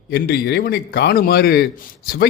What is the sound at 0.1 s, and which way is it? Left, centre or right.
A man's voice, left.